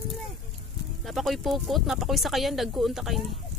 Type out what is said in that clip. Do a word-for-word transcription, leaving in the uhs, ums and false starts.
Napakoy pukot, napakoy sakayan, dagko unta kay ni.